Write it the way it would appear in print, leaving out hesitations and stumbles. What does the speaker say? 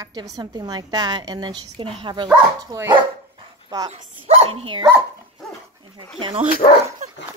Active, something like that. And then she's going to have her little toy box in here in her kennel.